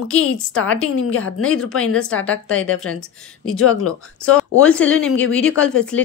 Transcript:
ಇದು ಸ್ಟಾರ್ಟಿಂಗ್ ನಿಮಗೆ 15 ರೂಪಾಯಿಂದ ಸ್ಟಾರ್ಟ್ ಆಗ್ತಾ ಇದೆ ಫ್ರೆಂಡ್ಸ್, ನಿಜವಾಗ್ಲೂ. ಸೊ ಹೋಲ್ಸೇಲು ನಿಮಗೆ video call facility.